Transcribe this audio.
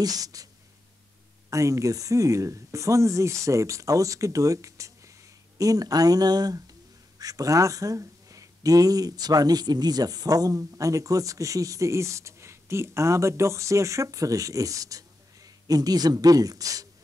Ist ein Gefühl von sich selbst ausgedrückt in einer Sprache, die zwar nicht in dieser Form eine Kurzgeschichte ist, die aber doch sehr schöpferisch ist in diesem Bild.